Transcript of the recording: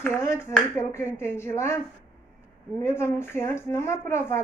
Antes aí, pelo que eu entendi lá, meus anunciantes não aprovaram.